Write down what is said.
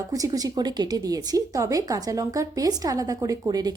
কুচি কুচি করে কেটে দিয়েছি। তবে কাঁচা লঙ্কার পেস্ট আলাদা করে করে রেখে।